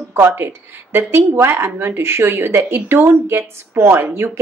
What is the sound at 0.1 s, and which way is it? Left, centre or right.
Speech, right.